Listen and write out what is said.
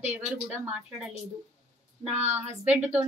ఎవరు కూడా మాట్లాడలేదు. నా హస్బెండ్తో.